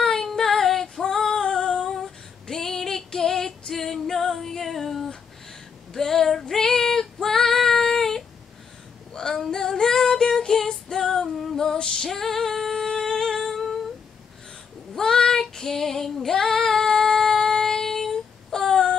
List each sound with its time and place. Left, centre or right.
0.0 s female singing: centre
1.4 s humming: left
1.9 s female singing: centre
10.7 s music: left
11.1 s female singing: centre
11.8 s female singing: left
12.1 s music: centre
15.0 s female singing: centre